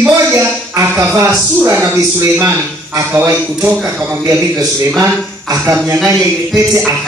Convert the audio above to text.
Moja akavaa sura ya Nabii Suleimani, akawahi kutoka, akamwambia mimi ndo Suleimani, akamnyang'anya ile pete.